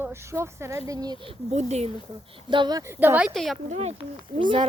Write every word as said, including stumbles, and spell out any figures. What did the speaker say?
Що всередині будинку. Давай, давайте я Давайте. Зараз.